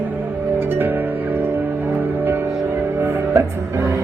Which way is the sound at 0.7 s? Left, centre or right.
Right.